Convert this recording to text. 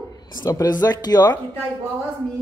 Estão presos aqui, ó. Que tá igual às minhas.